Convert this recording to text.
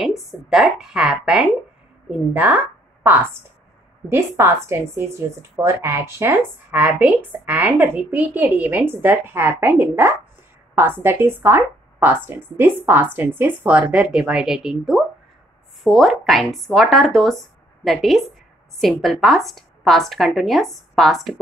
That happened in the past. This past tense is used for actions, habits and repeated events that happened in the past. That is called past tense. This past tense is further divided into four kinds. What are those? That is simple past, past continuous, past